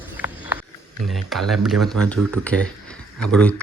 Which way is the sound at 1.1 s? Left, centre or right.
Centre.